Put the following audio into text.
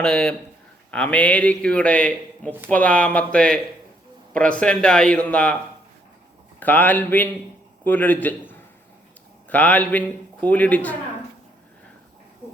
അമേരിക്കയുടെ 30-ാമത്തെ പ്രസിഡന്റായിരുന്ന Calvin കൂലിഡ്ജ്. Calvin Coolidge.